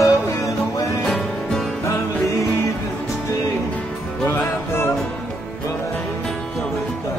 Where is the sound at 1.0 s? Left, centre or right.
Centre.